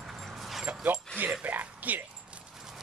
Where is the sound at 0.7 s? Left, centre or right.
Right.